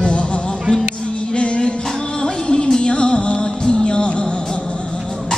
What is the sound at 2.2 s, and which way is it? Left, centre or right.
Music, left.